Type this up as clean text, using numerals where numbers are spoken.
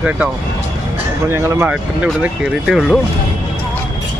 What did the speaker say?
കേട്ടോ. അപ്പോൾ ഞങ്ങൾ മാർക്കറ്റിന്റെ ഇവിടുന്ന് കയറിയിട്ടേ ഉള്ളൂ.